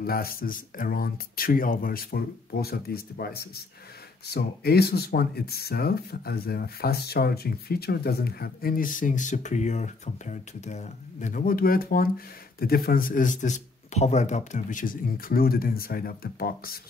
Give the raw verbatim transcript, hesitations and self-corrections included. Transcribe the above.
Lasts around three hours for both of these devices. So ASUS one itself, as a fast charging feature, doesn't have anything superior compared to the Lenovo Duet one. The difference is this power adapter, which is included inside of the box.